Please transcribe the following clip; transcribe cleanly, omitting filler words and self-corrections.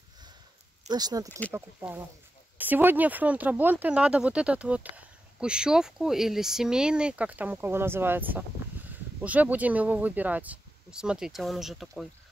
Значит, она такие покупала. Сегодня фронт работы. Надо вот этот вот кущевку или семейный, как там у кого называется. Уже будем его выбирать. Смотрите, он уже такой.